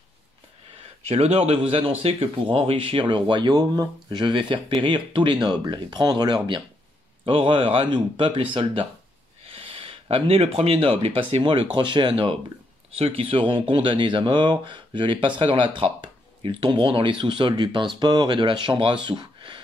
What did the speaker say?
J'ai l'honneur de vous annoncer que pour enrichir le royaume, je vais faire périr tous les nobles et prendre leurs biens. Horreur à nous, peuple et soldats. Amenez le premier noble et passez-moi le crochet à noble. Ceux qui seront condamnés à mort, je les passerai dans la trappe. Ils tomberont dans les sous-sols du pince-port et de la chambre à sous.